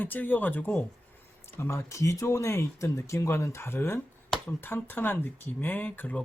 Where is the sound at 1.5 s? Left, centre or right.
Left.